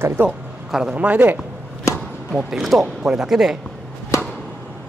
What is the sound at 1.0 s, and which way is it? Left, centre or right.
Speech, right.